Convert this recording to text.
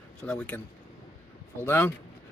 so that we can fall down.